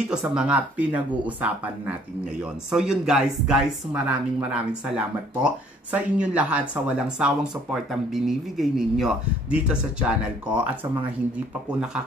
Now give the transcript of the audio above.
Dito sa mga pinag-uusapan natin ngayon. So yun guys, maraming maraming salamat po sa inyong lahat sa walang sawang suportang binibigay ninyo dito sa channel ko at sa mga hindi pa po.